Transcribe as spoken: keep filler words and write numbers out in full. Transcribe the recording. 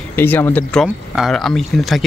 এই যে আমাদের ড্রম, আর আমি কিন্তু থাকি।